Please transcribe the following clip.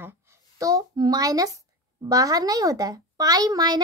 तो माइनस बाहर नहीं होता है, पाई।